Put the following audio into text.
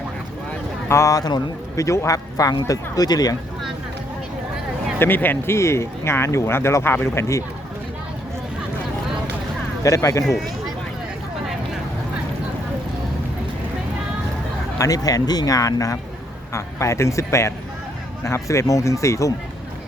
ถนนวิทยุครับฝั่งตึกอื้อจีเหลียง จะมีแผนที่งานอยู่นะครับ เดี๋ยวเราพาไปดูแผนที่ จะได้ไปกันถูก อันนี้แผนที่งานนะครับ8ถึง18นะครับ11โมงถึง4ทุ่ม